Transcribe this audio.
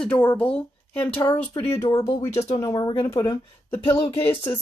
Adorable. Hamtaro's pretty adorable. We just don't know where we're going to put him. The pillowcase says